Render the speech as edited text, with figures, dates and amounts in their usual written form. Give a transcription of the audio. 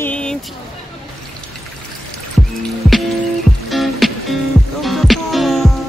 도쿄타워.